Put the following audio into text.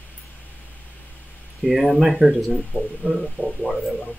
Yeah, my hair doesn't hold water that well.